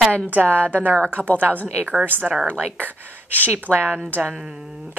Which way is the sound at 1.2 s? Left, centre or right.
Right.